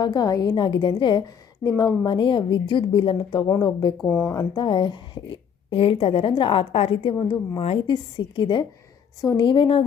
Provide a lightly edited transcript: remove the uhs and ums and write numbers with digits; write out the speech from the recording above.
ಆಗ ಏನಾಗಿದೆ ಅಂದರೆ, ನಿಮ್ಮ ಮನೆಯ ವಿದ್ಯುತ್ ಬಿಲ್ಲನ್ನು ತೊಗೊಂಡು ಹೋಗಬೇಕು ಅಂತ ಹೇಳ್ತಾ ಇದ್ದಾರೆ. ಅಂದರೆ ಆ ರೀತಿಯ ಒಂದು ಮಾಹಿತಿ ಸಿಕ್ಕಿದೆ. ಸೊ ನೀವೇನಾದರೂ.